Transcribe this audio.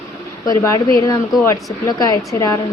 ഒരുപാട് പേര് നമുക്ക് വാട്സപ്പിലൊക്കെ അയച്ചു തരാറുണ്ട്.